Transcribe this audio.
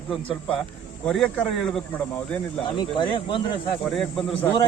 ಒಂದ್ ಸ್ವಲ್ಪ ಕೊರಿಯಕ್ಕರ ಹೇಳ್ಬೇಕು ಮೇಡಮ್, ಅದೇನಿಲ್ಲ. ನಮಗೆ ಕೊರಿಯಕ್ ಬಂದ್ರೆ ಸಾಕು. ಕೊರಿಯಕ್ ಬಂದ್ರೆ ಸಾಕು.